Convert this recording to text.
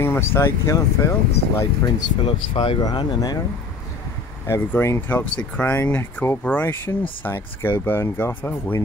Estate Killing Fields, late Prince Philip's favourite hunting area. Evergreen Toxic Crown Corporation, Saxe Coburg Gotha,